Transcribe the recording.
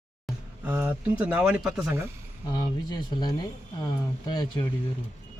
तुमचं नाव आणि पत्ता सांगा. विजय सुलाने, तळ्याची वाडी, वेरूळ.